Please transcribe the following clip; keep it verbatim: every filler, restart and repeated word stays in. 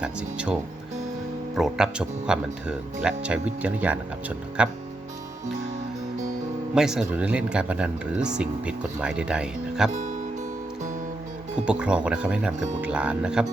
การเสี่ยงโชค โปรดรับชมเพื่อความบันเทิง และใช้วิจารณญาณในการรับชมนะครับ ไม่สนับสนุนให้เล่นการพนันหรือสิ่งผิดกฎหมายใด ๆ นะครับ ผู้ปกครองควรให้คำแนะนำแก่บุตรหลานนะครับ